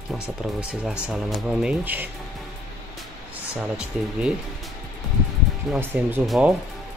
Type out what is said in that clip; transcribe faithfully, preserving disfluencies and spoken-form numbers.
Mostrar para vocês a sala novamente. Sala de T V. Aqui nós temos o hall.